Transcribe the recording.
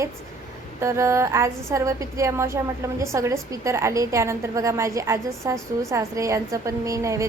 तर आज सर्व पितरी अमावस्या म्हटलं म्हणजे सगळेच पितर आले. त्यानंतर बघा, माझे आजच सासू सासरे यांचं पण मी नैवेद्य.